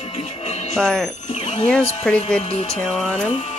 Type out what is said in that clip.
But he has pretty good detail on him.